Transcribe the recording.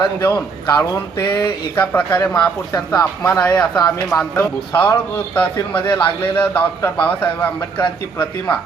देऊन काढून ते एका प्रकारे महापुरुषांचा अपमान आहे असं आम्ही मानतो. भुसावळ तहसीलमध्ये लागलेलं डॉक्टर बाबासाहेब आंबेडकरांची प्रतिमा.